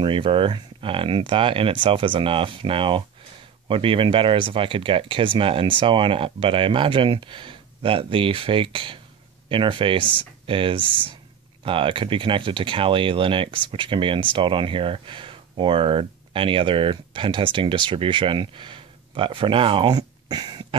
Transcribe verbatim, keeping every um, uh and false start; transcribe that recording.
Reaver, and that in itself is enough. Now, what would be even better is if I could get Kismet and so on, but I imagine that the fake interface is uh, could be connected to Kali Linux, which can be installed on here, or any other pen testing distribution. But for now,